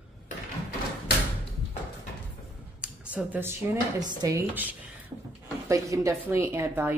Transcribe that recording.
So this unit is staged, but you can definitely add value.